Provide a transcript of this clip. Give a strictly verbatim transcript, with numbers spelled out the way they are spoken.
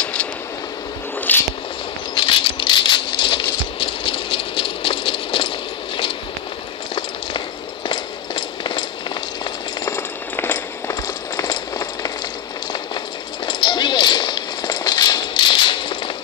Reloading.